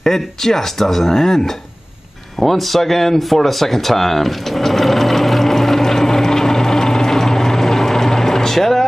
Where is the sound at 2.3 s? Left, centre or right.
Centre.